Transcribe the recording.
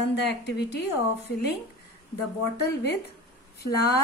Done the activity of filling the bottle with flour.